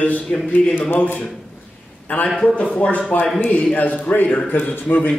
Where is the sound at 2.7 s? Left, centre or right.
Left.